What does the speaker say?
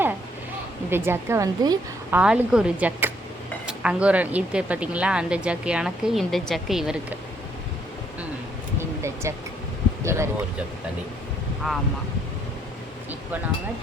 இந்த ஜக்கை வந்து ஆளுக்கு ஒரு ஜக். அங்கே ஒரு இருக்குது பார்த்தீங்களா, அந்த ஜக்கு எனக்கு, இந்த ஜக்கு இவருக்கு. இந்த ஜக் இவருக்கு. ஒரு ஜக்கு தண்ணி. ஆமாம். இப்போ நாங்கள்.